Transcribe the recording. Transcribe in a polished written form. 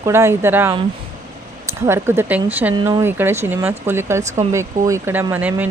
ಕೂಡ ಈ ಥರ ವರ್ಕ್ದು ಟೆನ್ಷನ್ನು, ಈ ಕಡೆ ಸಿನಿಮಾ ಸ್ಕೂಲಿಗೆ ಕಳ್ಸ್ಕೊಬೇಕು, ಈ ಕಡೆ ಮನೆ.